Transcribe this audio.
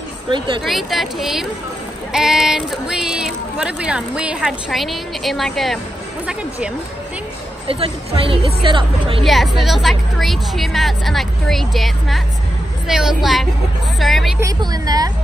3:13. 3:13. And we, what have we done? We had training in like a, it was like a gym thing. It's like a training, it's set up for training. Yeah, so there was like 3 cheer mats and like 3 dance mats. So there was like so many people in there.